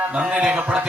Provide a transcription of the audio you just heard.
നന്ദി രേഖപ്പെടുത്തി.